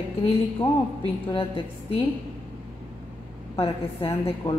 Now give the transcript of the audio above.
Acrílico o pintura textil para que sean de color.